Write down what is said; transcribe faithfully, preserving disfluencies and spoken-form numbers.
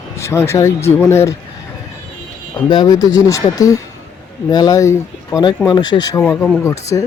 সাংসারিক জীবনের ব্যবহৃত জিনিসপাতি। মেলায় অনেক মানুষের সমাগম ঘটছে।